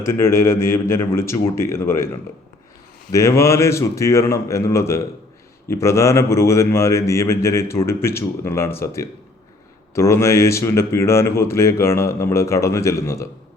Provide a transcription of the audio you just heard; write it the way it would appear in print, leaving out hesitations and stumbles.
ഇടയിലെ നിയമജ്ഞരെ വിളിച്ചുകൂട്ടി എന്ന് പറയുന്നുണ്ട്. ദേവാലയ ശുദ്ധീകരണം എന്നുള്ളത് ഈ പ്രധാന പുരോഹിതന്മാരെ നിയമജ്ഞരെ തൊടിപ്പിച്ചു എന്നുള്ളതാണ് സത്യം. തുടർന്ന് യേശുവിന്റെ പീഡാനുഭവത്തിലേക്കാണ് നമ്മൾ കടന്നു ചെല്ലുന്നത്.